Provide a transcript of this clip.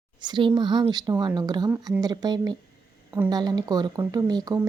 శ్రీ మహావిష్ణువు అనుగ్రహం అందరిపై ఉండాలని కోరుకుంటూ మీకు.